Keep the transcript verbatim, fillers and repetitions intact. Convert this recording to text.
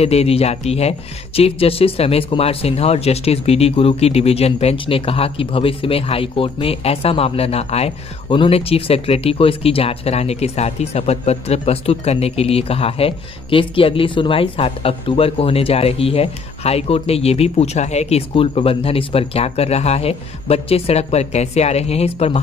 दे दी जाती है। Chief justice Ramesh Kumar Sinha और justice B D गुरु की डिवीजन बेंच ने कहा कि भविष्य में हाई कोर्ट में ऐसा मामला न आए। उन्होंने चीफ सेक्रेटरी को इसकी जांच कराने के साथ ही शपथ पत्र प्रस्तुत करने के लिए कहा है। केस की अगली सुनवाई सात अक्टूबर को होने जा रही है। हाई कोर्ट ने यह भी पूछा है कि स्कूल प्रबंधन इस पर क्या कर रहा है, बच्चे सड़क पर कैसे आ रहे हैं, इस पर।